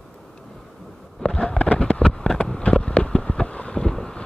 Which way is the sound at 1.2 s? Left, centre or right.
Centre.